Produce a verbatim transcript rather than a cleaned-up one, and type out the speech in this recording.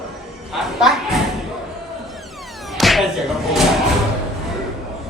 ไป แค่เสียงลำโพง